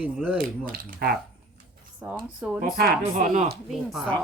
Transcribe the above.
วิ่งเลยงวดนี้ ครับ 20 บ่พลาดเด้อพ่อเนาะ วิ่ง บ่พลาด